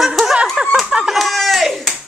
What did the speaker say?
Yay!